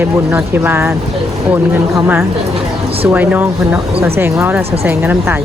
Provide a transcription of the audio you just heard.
บุญเนาะที่ว่าโอนเงินเข้ามา ช่วยน้องเพิ่นเนาะสาวแสงเว้าแล้วสาวแสงก็น้ำตา